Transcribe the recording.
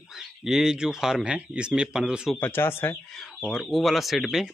ये जो फार्म है इसमें 1550 है और वो वाला सेट में।